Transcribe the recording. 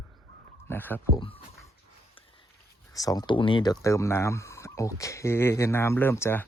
นะครับผม สองตู้นี้เดี๋ยวเติมน้ำโอเค น้ำเริ่มจะ